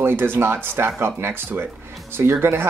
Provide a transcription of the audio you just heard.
Does not stack up next to it. So you're gonna